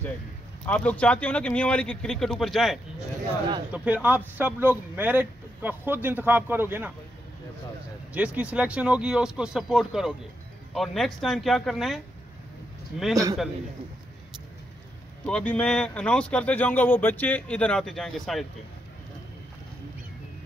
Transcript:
जाएगी। आप लोग चाहते हो ना कि मियांवाली की क्रिकेट ऊपर जाए, तो फिर आप सब लोग मेरिट का खुद इंतखाब करोगे ना, जिसकी सिलेक्शन होगी उसको सपोर्ट करोगे। और नेक्स्ट टाइम क्या करना है, मेहनत करनी है। तो अभी मैं अनाउंस करते जाऊंगा, वो बच्चे इधर आते जाएंगे साइड पे।